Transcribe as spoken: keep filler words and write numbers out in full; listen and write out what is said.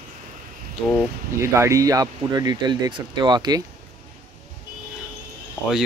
तो ये गाड़ी आप पूरा डिटेल देख सकते हो आके। और।